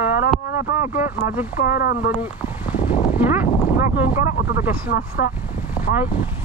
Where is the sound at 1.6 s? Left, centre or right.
Left.